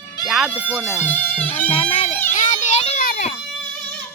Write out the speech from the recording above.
யாருது ஃபோனு? அந்த அண்ணாரு. அது எடுக்காரு.